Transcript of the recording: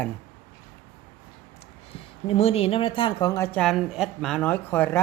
ในมื้อนี้นำแนวทางของอาจารย์แอดหมาน้อยคอยร